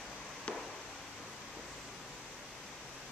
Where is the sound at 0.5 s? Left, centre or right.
Left.